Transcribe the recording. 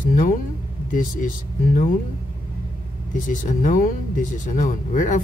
Known, this is known, this is unknown, this is unknown. Where are